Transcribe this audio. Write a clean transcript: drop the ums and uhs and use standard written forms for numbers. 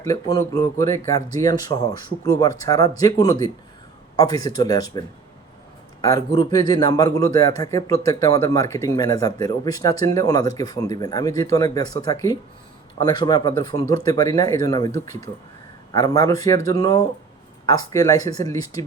অনুগ্রহ করে গার্জিয়ান সহ শুক্রবার ছাড়া যে কোনো দিন অফিসে চলে আসবেন। আর গ্রুপে যে নাম্বারগুলো দেওয়া থাকে প্রত্যেকটা আমাদের মার্কেটিং ম্যানেজারদের, অফিস না চিনলে ওনাদেরকে ফোন দিবেন। আমি যেহেতু অনেক ব্যস্ত থাকি, অনেক সময় আপনাদের ফোন ধরতে পারি না, এই জন্য আমি দুঃখিত। আর মালয়েশিয়ার জন্য আজকে লাইসেন্সের লিস্টটি।